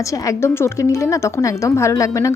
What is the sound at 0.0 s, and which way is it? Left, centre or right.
A woman's voice, left.